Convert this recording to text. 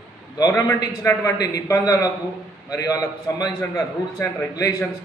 Government ఇచ్చినటువంటి నిబంధనలకు మరి వాళ్ళకు సంబంధించినటువంటి rules and regulations.